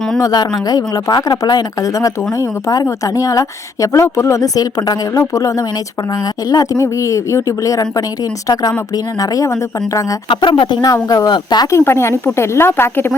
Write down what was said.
முன் உதாரணங்க. இவங்களை பார்க்குறப்பெல்லாம் எனக்கு அதுதாங்க தோணும். இவங்க பாருங்க, தனியாளாக எவ்வளோ பொருள் வந்து சேல் பண்ணுறாங்க, எவ்வளோ பொருளை வந்து மேனேஜ் பண்ணுறாங்க. எல்லாத்தையுமே யூடியூப்லேயே ரன் பண்ணிக்கிட்டு இன்ஸ்டாகிராம் அப்படின்னு நிறைய வந்து பண்ணுறாங்க. அப்புறம் பார்த்தீங்கன்னா அவங்க பேக்கிங் பண்ணி அனுப்பிவிட்ட எல்லா பேக்கெட்டுமே.